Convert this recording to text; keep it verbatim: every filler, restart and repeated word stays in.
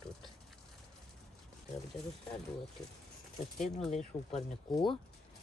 Тут. Треба буде розсаджувати. Частину лишу в парнику.